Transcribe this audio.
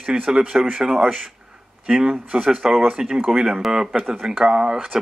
40 let přerušeno až tím, co se stalo vlastně tím covidem. Petr Trnka chce.